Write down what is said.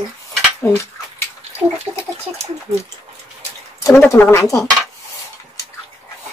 응. 그러니까 삐딱삐딱 해야 돼. 기분 좋게 먹으면 안 돼.